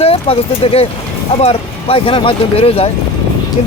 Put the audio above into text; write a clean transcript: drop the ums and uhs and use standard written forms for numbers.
পাকস্থলী থেকে আবার পায়খানার মাধ্যমে বেরোয় যায়। কিন্তু।